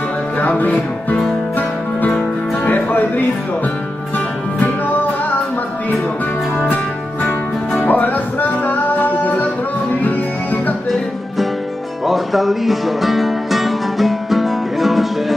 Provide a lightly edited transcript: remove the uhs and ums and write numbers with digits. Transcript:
Cammino e poi dritto fino al mattino, poi la strada la trovi da te, porta all'isola che non c'è.